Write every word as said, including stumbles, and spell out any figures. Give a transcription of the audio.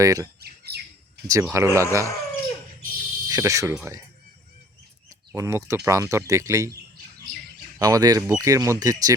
এর যে ভালো লাগা সেটা শুরু হয়। উন্মুক্ত প্রান্তর দেখলেই আমাদের বুকের মধ্যে চেপে।